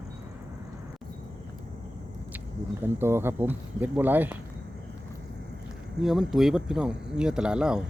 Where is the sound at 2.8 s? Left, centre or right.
Centre.